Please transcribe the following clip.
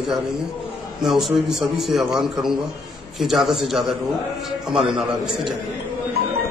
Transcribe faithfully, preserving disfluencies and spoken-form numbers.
जा रही हैं। मैं उसमें भी सभी से आह्वान करूंगा कि ज़्यादा से ज़्यादा लोग हमारे नालागढ़ से जाएं।